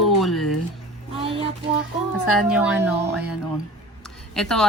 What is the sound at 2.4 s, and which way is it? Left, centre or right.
Speech, centre.